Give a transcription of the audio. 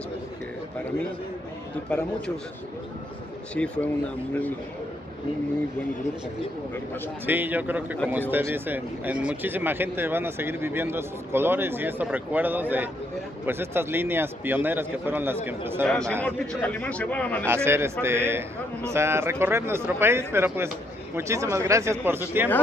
Porque para mí y para muchos sí fue un muy buen grupo. Sí, yo creo que como usted dice, en muchísima gente van a seguir viviendo esos colores y esos recuerdos de pues estas líneas pioneras que fueron las que empezaron a hacer pues a recorrer nuestro país, pero pues muchísimas gracias por su tiempo.